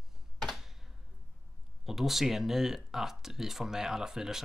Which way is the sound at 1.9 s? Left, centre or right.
Centre.